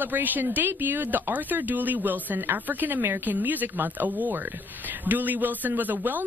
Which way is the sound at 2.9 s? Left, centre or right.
Right.